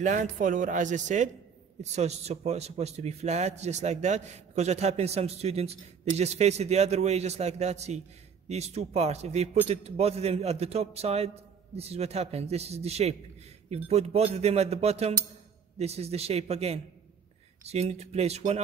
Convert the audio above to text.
Gland follower, as I said, it's so supposed to be flat, just like that, because what happens, some students, they just face it the other way, just like that. See, these two parts, if they put it both of them at the top side, this is what happens. This is the shape. If you put both of them at the bottom, this is the shape again. So you need to place one.